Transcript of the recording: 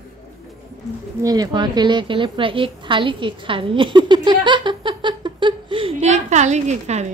ये देखो अकेले अकेले पूरा एक थाली केक खा रही है। एक थाली केक खा रही है।